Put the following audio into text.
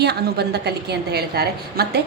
ಅನುಬಂಧ ಕಲಿಕೆ ಅಂತ ಹೇಳ್ತಾರೆ. ಮತ್ತು.